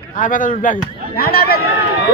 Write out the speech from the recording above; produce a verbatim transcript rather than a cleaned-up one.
ఆపేత black.